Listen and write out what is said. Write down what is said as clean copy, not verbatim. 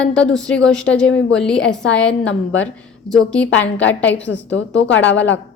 नंतर दुसरी गोष्ट जे मी बोलली, SIN number, जो की pan card types असतो, तो काढावा लागतो.